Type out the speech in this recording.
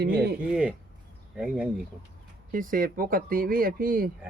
มี VIP แล้วยังอีก พิเศษ ปกติ VIP